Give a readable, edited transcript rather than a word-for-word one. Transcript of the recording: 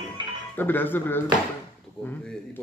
Δεν πειράζει, δεν πειράζει.